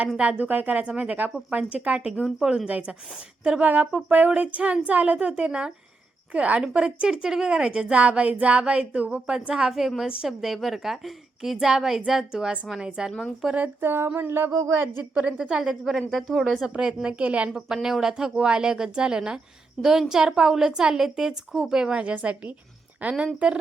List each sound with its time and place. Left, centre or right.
0.2 s a woman's voice: right
0.4 s a woman's voice: right; by 9.7 s centre
10.2 s a woman's voice: centre
13.4 s a woman's voice: centre
13.8 s a sound: right
15.1 s a woman's voice: right
15.4 s a woman's voice: centre
15.7 s a woman's voice: centre
16.6 s a woman's voice: centre
17.8 s a woman's voice: centre
22.0 s a woman's voice: right